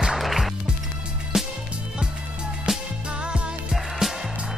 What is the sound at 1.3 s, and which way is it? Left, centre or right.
Music, centre.